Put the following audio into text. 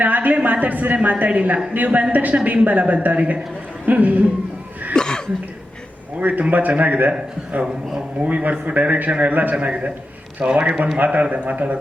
ಆಗ್ಲೇ ಮಾತಾಡ್ಸಿದ್ರೆ ಮಾತಾಡಿಲ್ಲ, ನೀವು ಬಂದ ತಕ್ಷಣ ಬಿಂಬಲ ಬಂತವರಿಗೆ. ಮೂವಿ ತುಂಬ ಚೆನ್ನಾಗಿದೆ. Movie work, direction ಎಲ್ಲ ಚೆನ್ನಾಗಿದೆ. ಸೊ ಅವಾಗೆ ಬಂದು ಮಾತಾಡಿದೆ, ಮಾತಾಡೋದು.